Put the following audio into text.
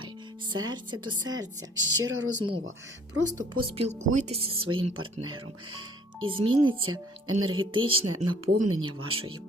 Серце до серця, щира розмова. Просто поспілкуйтеся зі своїм партнером, і зміниться енергетичне наповнення вашої.